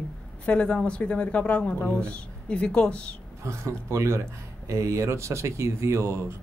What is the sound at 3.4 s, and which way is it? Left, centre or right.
Speech, right.